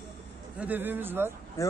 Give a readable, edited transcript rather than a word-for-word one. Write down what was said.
Hedefimiz var.